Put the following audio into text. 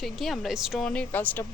গিয়ে আমরা স্টোনের কাজটা।